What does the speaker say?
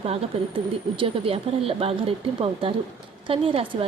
బాగా పెరుగుతుంది. ఉద్యోగ వ్యాపారాల్లో బాగా రెట్టింపు అవుతారు. కన్యా రాశి వారు.